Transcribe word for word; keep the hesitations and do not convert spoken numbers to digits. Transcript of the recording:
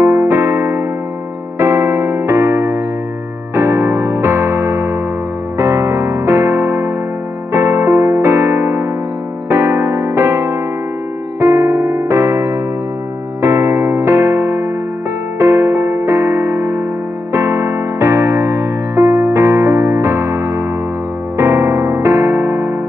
(no speech)